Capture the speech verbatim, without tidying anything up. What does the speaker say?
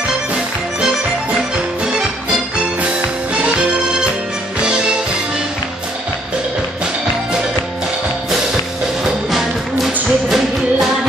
Una luce brilla.